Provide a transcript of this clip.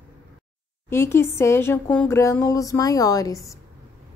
E que sejam com grânulos maiores.